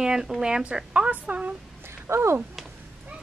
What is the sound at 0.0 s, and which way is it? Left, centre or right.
Speech, centre.